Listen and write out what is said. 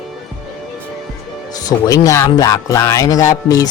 สวยงามหลากหลายนะครับ มี